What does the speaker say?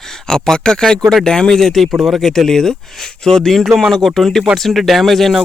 ఆ పక్క కాయ కూడా డ్యామేజ్ అయితే ఇప్పటి వరకు అయితే లేదు. సో దీంట్లో మనకు 20% డ్యామేజ్ అయినా.